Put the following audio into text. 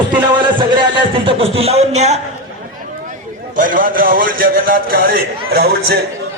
कुस्ती लावायला सगळे आले असतील तर कुस्ती लावून घ्या. पैलवान राहुल जगन्नाथ काळे, राहुल शेठ.